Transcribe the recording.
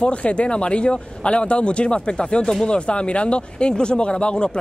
Ford GT en amarillo ha levantado muchísima expectación, todo el mundo lo estaba mirando e incluso hemos grabado algunos.